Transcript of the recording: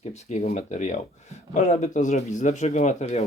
Kiepskiego materiału. Można by to zrobić z lepszego materiału.